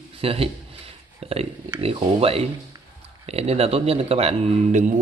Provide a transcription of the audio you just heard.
Đấy, khổ vậy. Nên là tốt nhất là các bạn đừng mua.